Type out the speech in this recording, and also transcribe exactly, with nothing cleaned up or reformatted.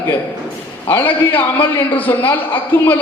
அழகிய அமல் என்று சொன்னால் அக்குமல்.